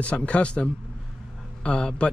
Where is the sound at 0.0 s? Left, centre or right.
Left.